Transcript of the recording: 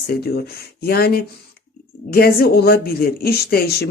Bahsediyor. Yani gezi olabilir, iş değişimi.